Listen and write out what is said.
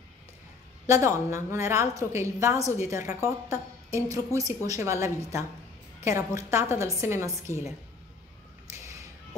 La donna non era altro che il vaso di terracotta entro cui si cuoceva la vita, che era portata dal seme maschile.